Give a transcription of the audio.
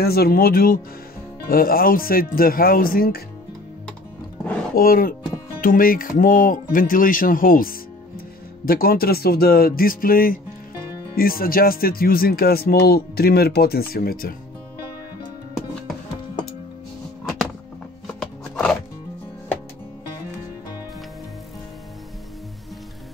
Sensor module outside the housing or to make more ventilation holes. The contrast of the display is adjusted using a small trimmer potentiometer.